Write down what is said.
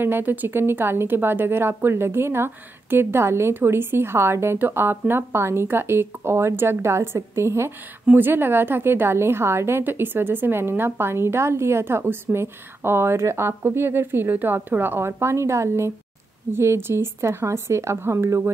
करना है। तो चिकन निकालने के बाद अगर आपको लगे ना कि दालें थोड़ी सी हार्ड हैं तो आप ना पानी का एक और जग डाल सकते हैं। मुझे लगा था कि दालें हार्ड हैं तो इस वजह से मैंने ना पानी डाल दिया था उसमें, और आपको भी अगर फील हो तो आप थोड़ा और पानी डाल लें। ये जी इस तरह से अब हम लोगों